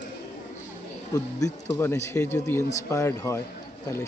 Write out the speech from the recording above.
উদ্দীপ্ত মানে সে যদি ইন্সপায়ার্ড হয় তাহলে।